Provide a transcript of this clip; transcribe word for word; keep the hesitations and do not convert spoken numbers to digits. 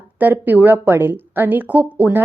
तर पिवळं पडेल आणि खूप उन्हात.